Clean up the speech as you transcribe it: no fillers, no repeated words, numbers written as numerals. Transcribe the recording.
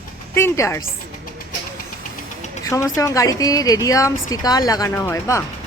Printers, সমস্ত রকম গাড়িতে রেডিয়াম স্টিকার লাগানো হয়। বাহ।